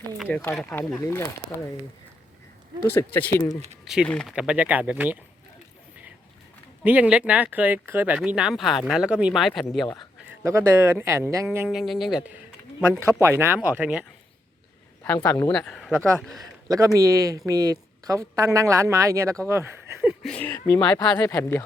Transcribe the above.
เจอคอสะพานอยู่เรื่อยๆก็เลย รู้สึกจะชินกับบรรยากาศแบบนี้ นี่ยังเล็กนะ เคยแบบมีน้ำผ่านนะ แล้วก็มีไม้แผ่นเดียวอะแล้วก็เดินแอ่นแย่งแย่งแย่งแย่งแย่งแบบมันเขาปล่อยน้ำออกทางเนี้ย ทางฝั่งนู้นอะแล้วก็มีเขาตั้งนั่งร้านไม้อย่างเงี้ยแล้วเขาก็ มีไม้พาดให้แผ่นเดียว